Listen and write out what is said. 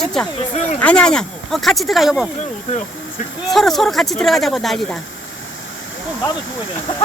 진짜. 아니야, 아니야. 같이 들어가, 여보. 수영을 못해요. 서로 서로 같이 들어가자고 난리다. 그럼 나도 죽어야 되는데.